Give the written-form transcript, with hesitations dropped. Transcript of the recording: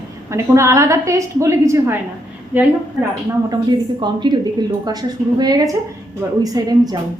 মানে কোনো আলাদা টেস্ট বলে কিছু হয় না। যাই হোক, রান্না মোটামুটি এদিকে কমপ্লিট, ওদিকে লোক আসা শুরু হয়ে গেছে। এবার ওই সাইডে আমি যাবো।